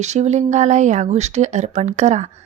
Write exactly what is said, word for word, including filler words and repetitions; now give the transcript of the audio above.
शिवलिंगाला या गोष्टी अर्पण करा.